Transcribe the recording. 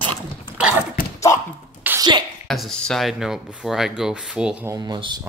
Fuck shit! As a side note, before I go full homeless